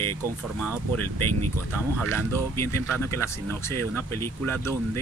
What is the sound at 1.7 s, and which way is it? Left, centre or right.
Speech, centre.